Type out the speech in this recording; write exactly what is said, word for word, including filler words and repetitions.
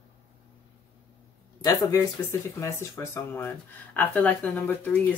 That's a very specific message for someone. I feel like the number three is